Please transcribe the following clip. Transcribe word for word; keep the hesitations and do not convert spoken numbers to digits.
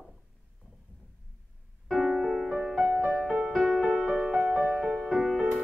(no speech)